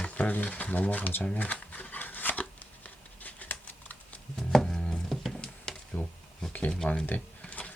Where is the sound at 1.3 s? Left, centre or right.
Left.